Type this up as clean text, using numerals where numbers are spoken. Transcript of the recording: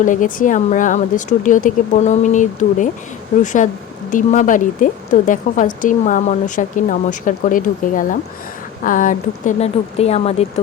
চলে গেছি আমরা আমাদের স্টুডিও থেকে 15 মিনিট দূরে রুষা দিম্মা বাড়িতে। তো দেখো ফার্স্টেই মা মনসাকে নমস্কার করে ঢুকে গেলাম। আর ঢুকতে না ঢুকতেই আমাদের তো